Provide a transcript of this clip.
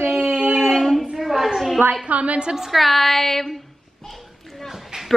Thanks for watching. Like, comment, subscribe.